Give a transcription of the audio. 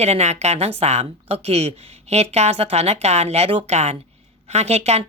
จารณาการทั้ง 3 ก็คือ เหตุการณ์สถานการณ์และรูปการณ์ หากเหตุการณ์